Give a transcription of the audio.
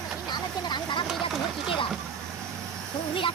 مشین نہ لگے رنگ سارا پٹی گیا، توں مڑ چیکے گا۔ ہن ارلی رکھ۔